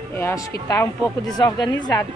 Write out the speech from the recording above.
Eu acho que está um pouco desorganizado.